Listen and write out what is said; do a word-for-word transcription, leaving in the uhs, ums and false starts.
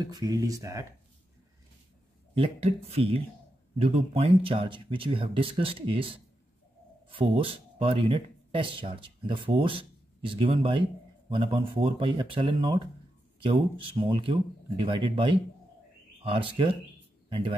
Field is that electric field due to point charge, which we have discussed, is force per unit test charge, and the force is given by one upon four pi epsilon naught q small q divided by r square and divided.